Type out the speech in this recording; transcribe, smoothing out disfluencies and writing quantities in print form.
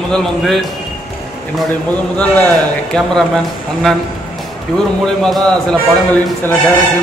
முதல் வந்து என்னுடைய முதல்ல கேமராமேன் அண்ணன், இவர் மூலியமாக தான் சில படங்களையும் சில டைரக்டரையும்.